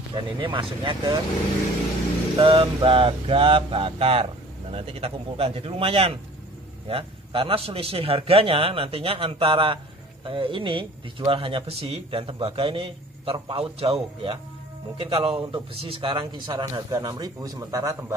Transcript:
Dan ini masuknya ke tembaga bakar. Nah, nanti kita kumpulkan, jadi lumayan ya, karena selisih harganya nantinya antara ini dijual hanya besi dan tembaga ini terpaut jauh ya. Mungkin kalau untuk besi sekarang kisaran harga 6.000, sementara tembaga